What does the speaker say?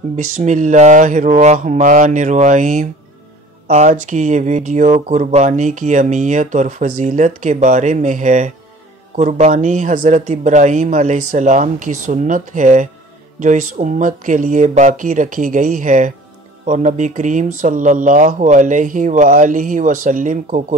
बिस्मिल्लाहिर्रहमानिर्रहीम। आज की ये वीडियो कुर्बानी की अहमियत और फजीलत के बारे में है। कुर्बानी हज़रत इब्राहीम अलैहिस्सलाम की सुन्नत है जो इस उम्मत के लिए बाकी रखी गई है और नबी करीम सल्लल्लाहु अलैहि वसल्लम को।